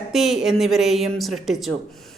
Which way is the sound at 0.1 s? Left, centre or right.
Centre.